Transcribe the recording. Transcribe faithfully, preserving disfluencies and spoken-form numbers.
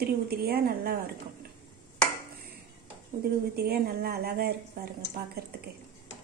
உதிரி உதிரியாக நல்லா இருக்கும். உதிரி உதிரியாக நல்லா அழகாக இருக்கு பாருங்கள் பார்க்குறதுக்கு.